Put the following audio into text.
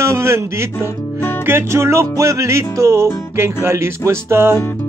Bendita, qué chulo pueblito que en Jalisco está.